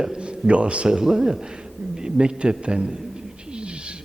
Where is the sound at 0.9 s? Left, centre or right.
Centre.